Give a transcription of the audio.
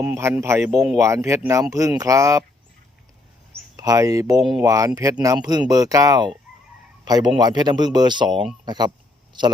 พันธุ์ไผ่บงหวานเพชรน้ำผึ้งครับ ไผ่บงหวานเพชรน้ำผึ้งเบอร์9ไผ่บงหวานเพชรน้ำผึ้งเบอร์2นะครับ